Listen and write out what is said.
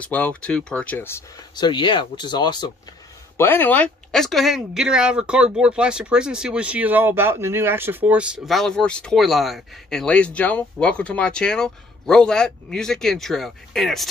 As well to purchase. So yeah, which is awesome. But anyway, let's go ahead and get her out of her cardboard plastic prison and see what she is all about in the new Action Force Valaverse toy line. And ladies and gentlemen, welcome to my channel. Roll that music intro. And it's